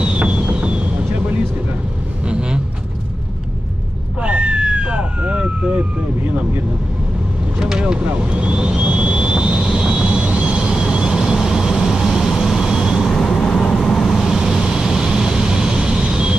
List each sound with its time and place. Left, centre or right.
0.0 s a sound: right
2.2 s vehicle: centre
4.2 s vehicle: right
7.8 s vehicle: right
13.4 s vehicle: centre